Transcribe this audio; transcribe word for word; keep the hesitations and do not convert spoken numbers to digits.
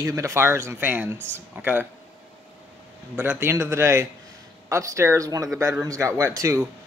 Humidifiers and fans, okay? But at the end of the day, upstairs, one of the bedrooms got wet too.